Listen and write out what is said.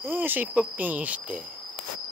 うん、尻尾ピンして。